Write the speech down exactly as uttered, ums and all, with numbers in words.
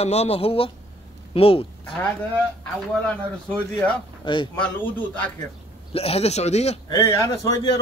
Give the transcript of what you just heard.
ماما هو موت. هذا اولا أنا السعودية. اي. مال الودود آخر. لا، هذا سعودية؟ اي، أنا سعودية.